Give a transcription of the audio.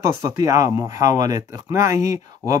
تستطيع محاولة إقناعه.